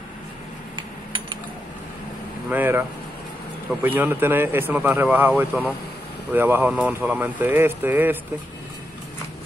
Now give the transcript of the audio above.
Mira, los piñones tienen, ese no está rebajado, esto no. Lo de abajo no, solamente este.